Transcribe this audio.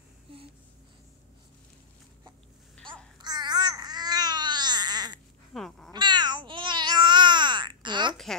Aw. Okay.